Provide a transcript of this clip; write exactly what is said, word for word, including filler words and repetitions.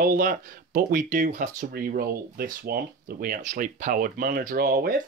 That, but we do have to re-roll this one that we actually powered Mana Draw with.